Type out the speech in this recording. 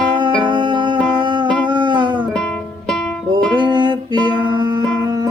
ওরে পিয়া।